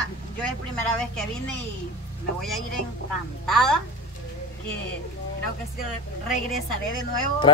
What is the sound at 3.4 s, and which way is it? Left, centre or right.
Speech, centre.